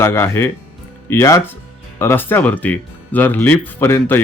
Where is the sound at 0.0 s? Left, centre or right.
Centre.